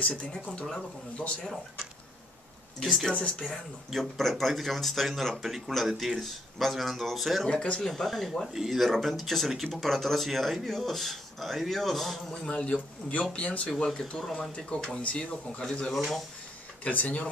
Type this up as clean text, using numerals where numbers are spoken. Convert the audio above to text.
Se tenía controlado con el 2-0. ¿Qué estás esperando? Yo prácticamente estaba viendo la película de Tigres. Vas ganando 2-0. Ya casi le empatan igual. Y de repente echas el equipo para atrás y ay Dios, ay Dios. No, muy mal. Yo pienso igual que tú, Romántico, coincido con Carlitos del Olmo, que el señor